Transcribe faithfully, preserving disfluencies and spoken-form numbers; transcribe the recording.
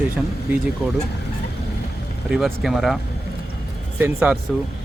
Station B G code, reverse camera, sensors.